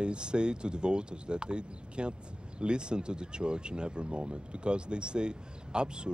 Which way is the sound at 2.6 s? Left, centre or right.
Right.